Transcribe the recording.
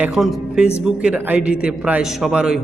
এখন ফেসবুকের আইডিতে প্রায় সবারই।